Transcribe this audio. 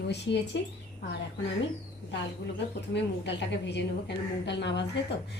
বসিয়েছি। আর এখন আমি ডালগুলোকে প্রথমে মুগ ডালটাকে ভেজে নেবো, কেন মুগ ডাল না ভাজলে তো।